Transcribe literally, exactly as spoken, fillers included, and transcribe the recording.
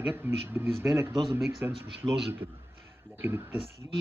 حاجات مش بالنسبة لك doesn't make sense، مش logical، لكن التسليم.